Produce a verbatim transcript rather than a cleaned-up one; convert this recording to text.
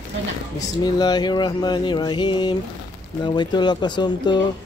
Bismillahirrahmanirrahim. Nawaitu laka sumtu.